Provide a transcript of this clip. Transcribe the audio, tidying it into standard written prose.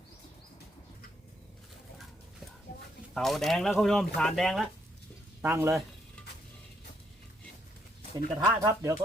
เตาแดงแล้วคุณผู้ชมถ่านแดงแล้ว ตั้งเลย เป็นกระทะครับเดี๋ยว